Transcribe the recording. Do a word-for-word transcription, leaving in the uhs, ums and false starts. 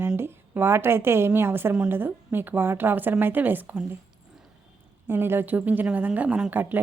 అండి. వాటర్ అయితే ఏమీ అవసరం ఉండదు. మీకు వాటర్ అవసరమైతే వేసుకోండి. నేను ఇలా చూపించిన విధంగా మనం కట్లెట్.